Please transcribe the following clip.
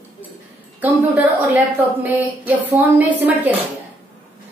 Computer और laptop में या फोन में सिमट के रह गया है।